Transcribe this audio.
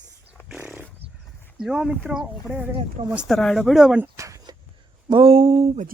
જો મિત્રો, આપણે હવે તો મસ્ત રાયડો પડ્યો, પણ બહુ બધી.